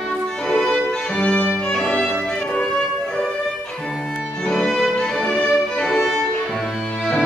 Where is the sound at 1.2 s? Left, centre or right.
Centre.